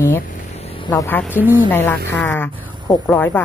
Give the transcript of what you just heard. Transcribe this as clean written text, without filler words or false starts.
ตร เราพักที่นี่ในราคา 600 บาท